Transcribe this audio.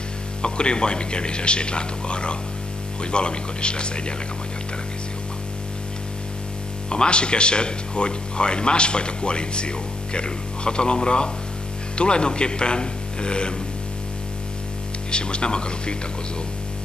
Akkor én vajmi kevés esélyt látok arra, hogy valamikor is lesz egyenleg a magyar televízióban. A másik eset, hogy ha egy másfajta koalíció kerül a hatalomra, tulajdonképpen, és én most nem akarok tiltakozó